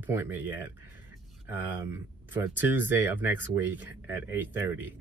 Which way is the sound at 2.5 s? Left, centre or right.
Centre.